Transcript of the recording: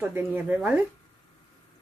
De nieve, ¿vale?